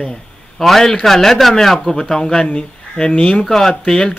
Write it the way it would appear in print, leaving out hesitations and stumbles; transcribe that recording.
हैं। ऑयल का अलहदा मैं आपको बताऊंगा, नीम का तेल।